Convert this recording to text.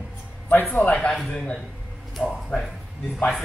But it's not like I'm doing like, oh, like this bicep.